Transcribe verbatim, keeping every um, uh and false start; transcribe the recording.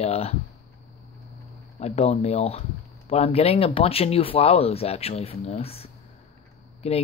uh, my bone meal. But I'm getting a bunch of new flowers, actually, from this. Getting